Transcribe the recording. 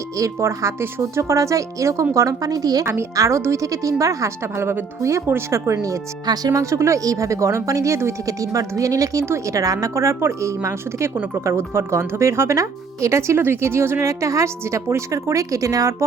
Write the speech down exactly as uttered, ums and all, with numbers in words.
এরপর হাতে সহ্য করা যায় এরকম গরম পানি দিয়ে আমি আরও দুই থেকে তিনবার হাঁসটা ভালোভাবে ধুয়ে পরিষ্কার করে নিয়েছি। হাঁসের মাংসগুলো এইভাবে গরম পানি দিয়ে দুই থেকে তিনবার ধুয়ে নিলে কিন্তু এটা রান্না করার পর এই মাংস থেকে কোনো প্রকার উদ্ভট গন্ধ বের হবে না। এটা ছিল দুই কেজি ওজনের একটা হাঁস, যেটা পরিষ্কার করে কেটে নেওয়ার পর।